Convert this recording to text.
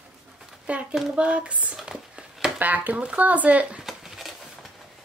Back in the box, back in the closet.